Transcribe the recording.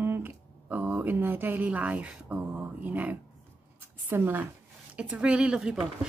or in their daily life, or, you know, similar. It's a really lovely book.